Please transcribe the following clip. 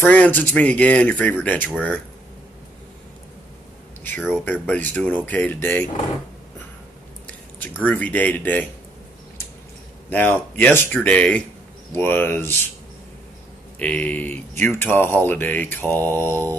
Friends, it's me again, your favorite denture wearer. Sure hope everybody's doing okay today. It's a groovy day today. Now, yesterday was a Utah holiday called